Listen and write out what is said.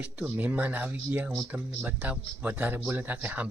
તો મહેમાન આવી ગયા, હું તમને બતાવું. વધારે બોલે તો.